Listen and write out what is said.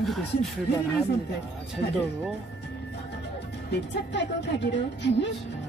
출발합니다. 제주도로. 내 차 타고 가기로.